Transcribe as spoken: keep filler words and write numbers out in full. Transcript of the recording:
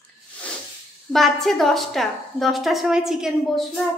বাজছে দশটা, দশটার সময় চিকেন বসলো।